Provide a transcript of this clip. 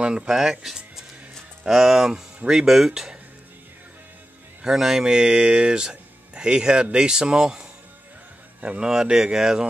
In the packs. Reboot. Her name is Hija Decimal. I have no idea, guys.